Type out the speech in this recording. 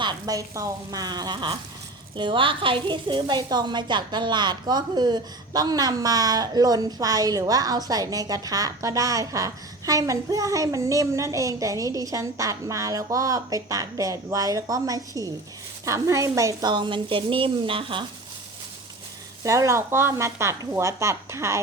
ตัดใบตองมานะคะ หรือว่าใครที่ซื้อใบตองมาจากตลาดก็คือต้องนำมาลนไฟหรือว่าเอาใส่ในกระทะก็ได้ค่ะ ให้มันเพื่อให้มันนิ่มนั่นเอง แต่นี้ดิฉันตัดมาแล้วก็ไปตากแดดไว้แล้วก็มาฉีกทำให้ใบตองมันจะนิ่มนะคะ แล้วเราก็มาตัดหัวตัดท้าย